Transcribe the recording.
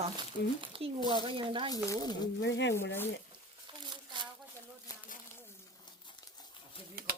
อืม ขี้วัวก็ยังได้อยู่ มันแห้งหมดแล้วเนี่ย พรุ่งนี้เช้าก็จะรดน้ำทั้งทุ่ง